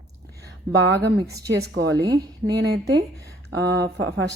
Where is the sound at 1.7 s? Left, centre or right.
Right.